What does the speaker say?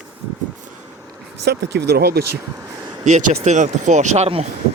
Все-таки в Дрогобичі є частина такого шарму.